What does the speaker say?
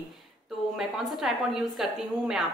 तो मैं कौन सा ट्राइपॉड यूज़ करती हूँ मैं।